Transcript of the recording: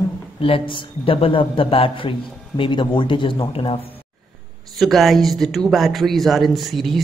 Let's double up the battery. Maybe the voltage is not enough. So guys, the two batteries are in series.